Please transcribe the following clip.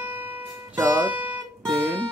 4 3।